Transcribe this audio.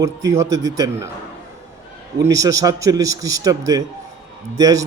ভর্তি হতে দিতেন না। 1947 খ্রিস্টাব্দে দেশ।